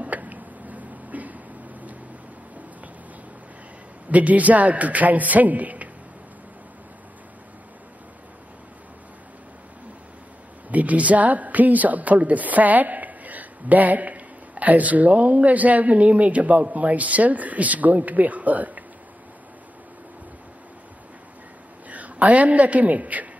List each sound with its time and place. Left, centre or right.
0.0 s a sound: right
4.1 s speech: right
10.7 s speech: right
21.8 s a woman's voice: right